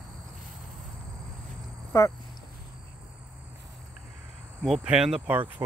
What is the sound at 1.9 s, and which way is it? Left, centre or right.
Speech, left.